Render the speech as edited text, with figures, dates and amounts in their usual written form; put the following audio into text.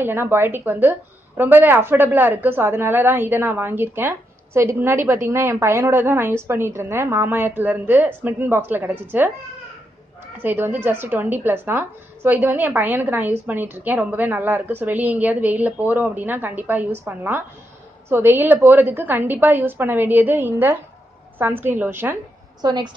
இல்லைனா பயோட்டிக் வந்து ரொம்பவே அஃபோர்டபுளாக இருக்குது. ஸோ அதனால தான் இதை நான் வாங்கியிருக்கேன். ஸோ இதுக்கு முன்னாடி பார்த்தீங்கன்னா என் பையனோட தான் நான் யூஸ் பண்ணிகிட்டு இருந்தேன். மாமாயத்துலேருந்து ஸ்மிட்டன் பாக்ஸில் கிடச்சிச்சு. ஸோ இது வந்து ஜஸ்ட் 20+ தான். ஸோ இது வந்து என் பையனுக்கு நான் யூஸ் பண்ணிகிட்டு இருக்கேன். ரொம்பவே நல்லா இருக்குது. ஸோ வெளியே எங்கேயாவது வெயிலில் போகிறோம் அப்படின்னா கண்டிப்பாக யூஸ் பண்ணலாம். ஸோ வெயிலில் போகிறதுக்கு கண்டிப்பாக யூஸ் பண்ண வேண்டியது இந்த sunscreen lotion. So next.